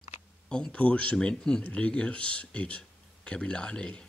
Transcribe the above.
Ovenpå cementen lægges et kapillarlag.